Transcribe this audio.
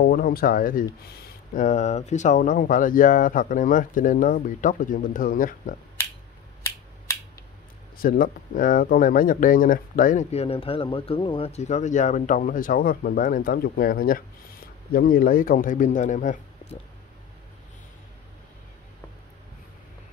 Nó không xài thì phía sau nó không phải là da thật anh em á, cho nên nó bị tróc là chuyện bình thường nha. Đó. Xịn lắm. Con này máy Nhật đen nha nè, đáy này kia anh em thấy là mới cứng luôn ha, chỉ có cái da bên trong nó hơi xấu thôi. Mình bán anh em 80.000 thôi nha, giống như lấy công thay pin thôi anh em ha.